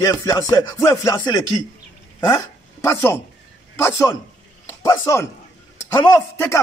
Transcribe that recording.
Influenceur. Vous influencez le qui? Hein? Personne. Personne. Personne. Almof, take.